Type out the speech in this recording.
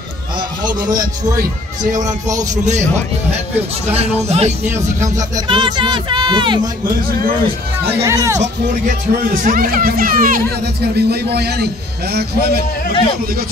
Hold on to that three. See how it unfolds from there. Hatfield staying on the heat now as he comes up that third straight, looking to make moves and grooves. They got to the top four to get through. The 17 coming through there now. That's going to be Levi Anning, Clement McDonald. They've got